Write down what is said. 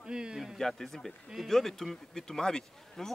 Ni ibintu byateza imbere. Ibyo rero bituma haba iki? Ni ukuvuga.